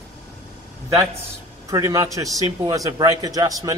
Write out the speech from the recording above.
That's pretty much as simple as a brake adjustment.